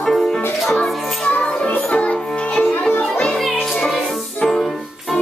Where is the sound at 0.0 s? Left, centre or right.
Centre.